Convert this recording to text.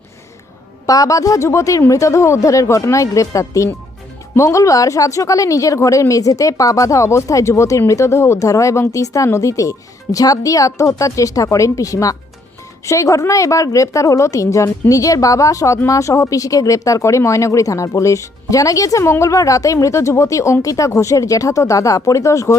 পা বাঁধা যুবতীর মৃতদেহ উদ্ধারের ঘটনায় গ্রেপ্তার তিন। মঙ্গলবার সাত সকালে নিজের ঘরের মেঝেতে পা বাঁধা অবস্থায় যুবতীর মৃতদেহ উদ্ধার হয় এবং তিস্তা নদীতে ঝাঁপ দিয়ে আত্মহত্যার চেষ্টা করেন পিসিমা। সেই ঘটনায় এবার গ্রেপ্তার হলো তিনজন। নিজের বাবা, সৎমা সহ পিসিকে গ্রেপ্তার করে ময়নাগুড়ি থানার পুলিশ। জানা গিয়েছে, মঙ্গলবার রাতেই মৃত যুবতী অঙ্কিতা ঘোষের জ্যাঠাতো দাদা পরিতোষ ঘোষ।